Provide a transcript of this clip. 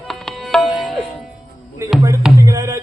நீங்க படுத்துட்டீங்களா?